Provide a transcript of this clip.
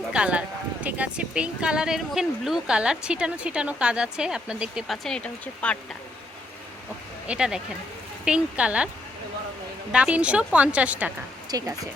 Colour, ঠিক আছে, pink কালারের মধ্যে ব্লু কালার, ছিটানো ছিটানো কাজ আছে, আপনারা দেখতে পাচ্ছেন। এটা হচ্ছে পাড়টা, এটা দেখেন পিঙ্ক কালার, দাম 350 টাকা, ঠিক আছে।